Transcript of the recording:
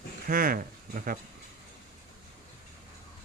5 นะครับ